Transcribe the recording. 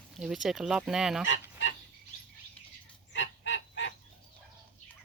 เดี๋ยวไว้เจอกันรอบหน้าเนาะ